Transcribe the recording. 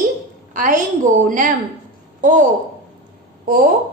ஐங்கோணம். ஓ. ஓ.